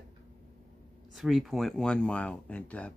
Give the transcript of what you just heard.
3.1 mile in depth.